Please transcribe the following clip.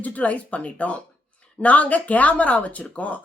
Digitalise பண்ணிட்டோம், நாங்க camera வச்சிருக்கோம்.